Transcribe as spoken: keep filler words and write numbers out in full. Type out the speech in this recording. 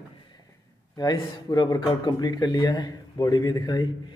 Guys पूरा workout complete कर लिया है, बॉडी भी दिखाई।